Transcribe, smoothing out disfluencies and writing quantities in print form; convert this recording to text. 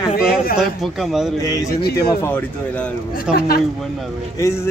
Está de poca madre, güey. Ese es mi tema favorito del álbum. Está muy buena, güey. Ese es.